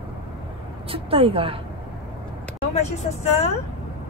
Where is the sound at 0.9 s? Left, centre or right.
Centre.